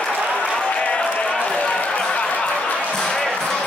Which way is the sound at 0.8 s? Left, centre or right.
Left.